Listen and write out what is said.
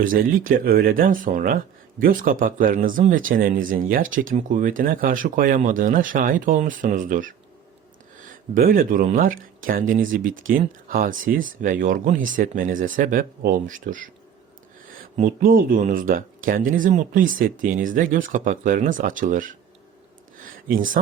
Özellikle öğleden sonra göz kapaklarınızın ve çenenizin yer çekimi kuvvetine karşı koyamadığına şahit olmuşsunuzdur. Böyle durumlar kendinizi bitkin, halsiz ve yorgun hissetmenize sebep olmuştur. Mutlu olduğunuzda, kendinizi mutlu hissettiğinizde göz kapaklarınız açılır. İnsan